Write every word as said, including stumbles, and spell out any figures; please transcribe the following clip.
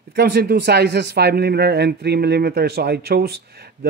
It comes in two sizes, five millimeter and three millimeter. So I chose the